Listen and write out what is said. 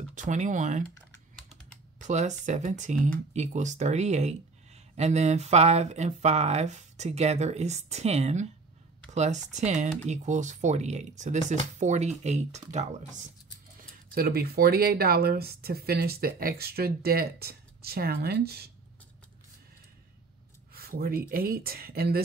21 plus 17 equals 38. And then 5 and 5 together is 10 plus 10 equals 48. So this is $48. So it'll be $48 to finish the extra debt challenge. 48. And this